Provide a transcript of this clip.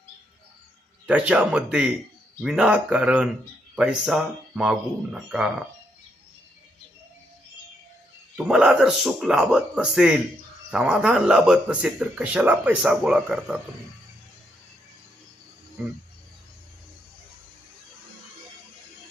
त्याच्यामध्ये विनाकारण पैसा मागू नका. तुम्हाला जर सुख लाभत नसेल, समाधान लाभत नसेल, तर कशाला पैसा गोळा करता तुम्ही?